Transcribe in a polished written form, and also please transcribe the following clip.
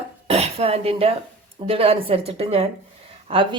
ഫാൻറ്റിന്റെ ഇത് അനുസരിച്ചിട്ട് ഞാൻ ആ.